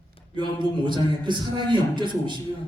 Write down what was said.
요한복음 5장에 그 사랑의 영께서 오시면.